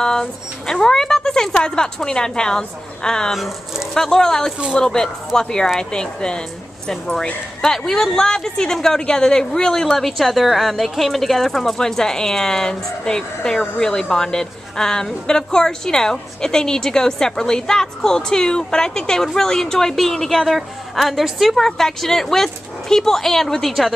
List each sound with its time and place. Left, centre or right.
0.0 s speech: centre
3.3 s speech: centre
3.9 s a woman's voice: centre
7.6 s a woman's voice: centre